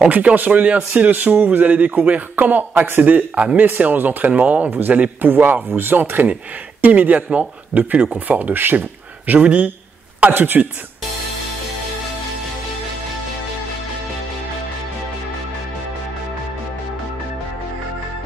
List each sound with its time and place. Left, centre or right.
0.0 s speech: right
3.0 s speech: right
10.3 s a man's voice: right